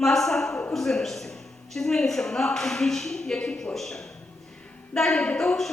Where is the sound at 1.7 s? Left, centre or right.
Centre.